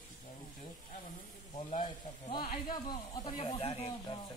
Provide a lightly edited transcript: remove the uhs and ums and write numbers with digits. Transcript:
त्यो खोला यता खोला। आइज।